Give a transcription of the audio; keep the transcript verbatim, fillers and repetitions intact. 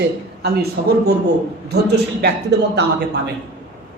আমি সবর করব, ধৈর্যশীল ব্যক্তিদের মধ্যে আমাকে পাবেন।